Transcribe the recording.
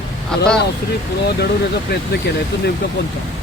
आता पुरावा असूनही पुरावा दडवण्याचा प्रयत्न केलाय, तो नेमका कोणता?